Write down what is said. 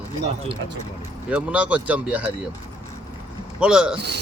એમ ના કોઈ ચમ બિહારી એમ. પણ.